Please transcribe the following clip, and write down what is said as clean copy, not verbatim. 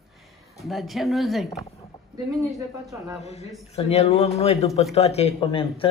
Dar ce nu zic? De mine și de patron, am zis. Să ne luăm noi după toate comentariile.